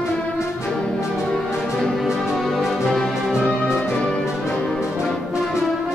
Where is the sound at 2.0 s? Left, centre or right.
Centre.